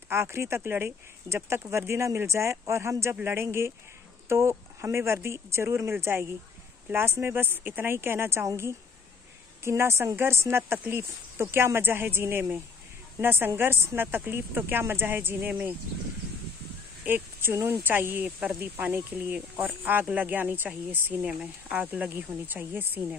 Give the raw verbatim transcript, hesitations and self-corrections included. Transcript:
आखिरी तक लड़े जब तक वर्दी ना मिल जाए, और हम जब लड़ेंगे तो हमें वर्दी ज़रूर मिल जाएगी। लास्ट में बस इतना ही कहना चाहूँगी कि ना संघर्ष ना तकलीफ तो क्या मज़ा है जीने में, ना संघर्ष ना तकलीफ तो क्या मज़ा है जीने में। एक जुनून चाहिए वर्दी पाने के लिए और आग लग जानी चाहिए सीने में, आग लगी होनी चाहिए सीने में।